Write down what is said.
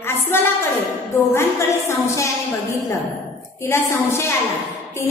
अस्वलाकडे, दोघांकडे संशयाने बघितलं. तिला संशय आला. तिने.